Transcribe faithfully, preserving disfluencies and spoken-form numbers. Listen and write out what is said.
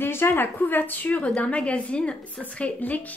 Déjà, la couverture d'un magazine, ce serait l'équivalent.